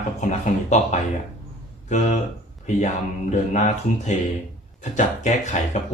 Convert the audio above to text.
กับความรักครั้งนี้ต่อไปอ่ะ ก็พยายามเดินหน้าทุ่มเท ขจัดแก้ไขกับ